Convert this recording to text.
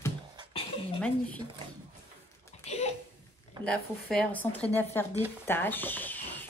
Il est magnifique. Là, faut s'entraîner à faire des tâches.